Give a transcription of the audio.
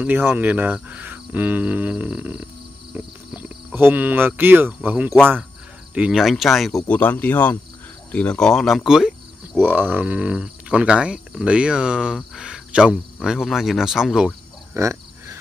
Tihon thì là hôm kia và hôm qua thì nhà anh trai của cô Toán Tihon thì là có đám cưới của con gái lấy chồng. Đấy, hôm nay thì là xong rồi. Đấy.